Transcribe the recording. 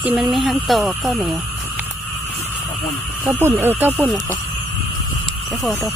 ตี้มันมีหั้นต่อเก้าไหน เก้าปุ้น เออ เก้าปุ้นนะก็ ไปผ่อต่อ